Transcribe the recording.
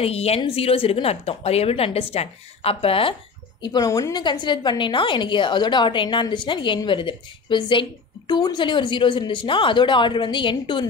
எனக்கு என் ஜீரோஸ் இருக்குன்னு அர்த்தம். Are able to understand? அப்போ இப்போ நான் ஒன்று கன்சிடர் பண்ணேன்னா எனக்கு அதோட ஆர்டர் என்ன இருந்துச்சுன்னா எனக்கு என் வருது. இப்போ ஜெட் டூன்னு சொல்லி ஒரு ஜீரோஸ் இருந்துச்சுன்னா அதோட ஆர்டர் வந்து என் டூ.